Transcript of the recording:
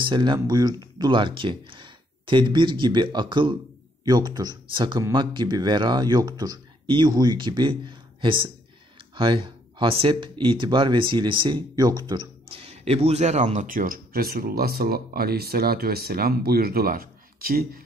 Sellem buyurdular ki, tedbir gibi akıl yoktur, sakınmak gibi vera yoktur, iyi huy gibi hasep itibar vesilesi yoktur. Ebu Zer anlatıyor. Resulullah aleyhissalatü vesselam buyurdular ki,